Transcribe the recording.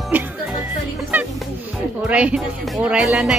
Uray, uray la na.